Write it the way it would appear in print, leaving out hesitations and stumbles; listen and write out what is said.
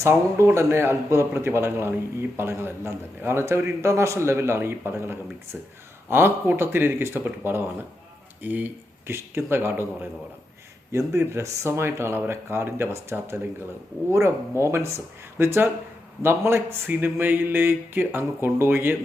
Sound കൊണ്ട് തന്നെ അത്ഭുതപ്പെടുത്തിയ പടങ്ങളാണ് ഈ പടങ്ങളെല്ലാം തന്നെ. കാരണം വെച്ചാൽ ഒരു ഇന്റർനാഷണൽ ലെവലിലാണ് ഈ പടങ്ങളൊക്കെ മിക്സ്. ആ കൂട്ടത്തിൽ എനിക്കിഷ്ടപ്പെട്ട പടമാണ് ഈ കിഷ്കിന്ധ കാണ്ഡം എന്ന് പറയുന്ന പടം. എന്ത് രസമായിട്ടാണ് അവരെ കാടിന്റെ പശ്ചാത്തലങ്ങൾ, ഓരോ മൊമെൻറ്റ്സും എന്ന് വെച്ചാൽ നമ്മളെ സിനിമയിലേക്ക് അങ്ങ് കൊണ്ടുപോയി.